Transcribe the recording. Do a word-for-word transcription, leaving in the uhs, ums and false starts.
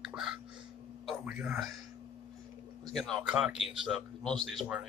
Oh my god. I was getting all cocky and stuff because most of these weren't.